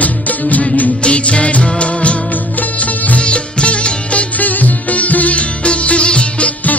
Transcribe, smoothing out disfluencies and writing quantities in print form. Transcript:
सुमन की तरह।